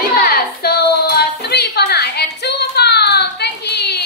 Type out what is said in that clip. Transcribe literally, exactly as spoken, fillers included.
So uh, three for Hải and two for Phong. Thank you.